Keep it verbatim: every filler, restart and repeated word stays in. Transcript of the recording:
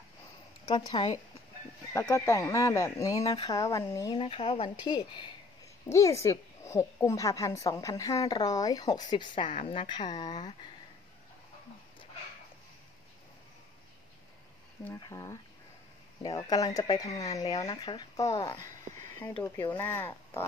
ก็ใช้ แล้วก็แต่งหน้าแบบนี้นะคะ วันนี้นะคะวันที่ ยี่สิบหก กุมภาพันธ์ สองพันห้าร้อยหกสิบสาม นะคะ นะคะ เดี๋ยวกำลังจะไปทำงานแล้วนะคะ ก็ ให้ดูผิวหน้าตอน